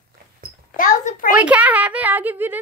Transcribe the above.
That was a prank. Wait, can I have it? I'll give you this.